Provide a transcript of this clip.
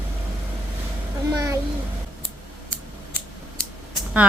അമ്മായി. ആ.